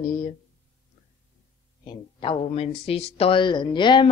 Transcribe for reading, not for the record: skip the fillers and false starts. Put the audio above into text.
En dag, mens i stolden hjemme.